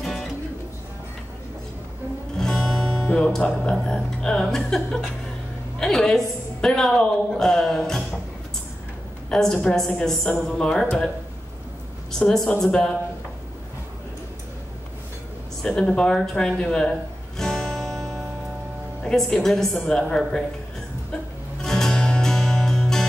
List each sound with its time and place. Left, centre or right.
0.0 s music: centre
2.3 s music: centre
3.1 s a woman's voice: centre
9.3 s a woman's voice: centre
12.1 s a woman's voice: centre
15.6 s a woman's voice: centre
17.4 s music: centre
19.0 s a woman's voice: centre
21.6 s music: centre